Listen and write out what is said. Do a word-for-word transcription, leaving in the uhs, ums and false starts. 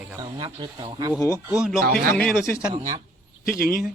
เต่างับหรือเต่าฮับ โอ้โหโอ้ลองพลิกทางนี้ดูสิท่าน เต่างับ พลิกอย่างนี้สิ